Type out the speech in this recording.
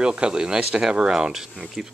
Real cuddly, nice to have around. It keeps